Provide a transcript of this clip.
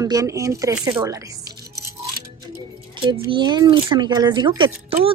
También en 13 dólares. Qué bien, mis amigas. Les digo que todo.